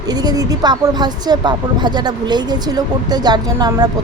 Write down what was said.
এদিকে দিদি পাঁপড় ভাজছে, পাঁপড় ভাজাটা ভুলেই গেছিলো করতে, যার জন্য আমরা।